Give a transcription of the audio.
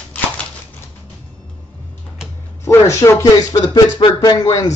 Fleer Showcase for the Pittsburgh Penguins,